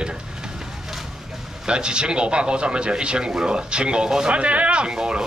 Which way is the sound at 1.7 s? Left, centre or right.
Right.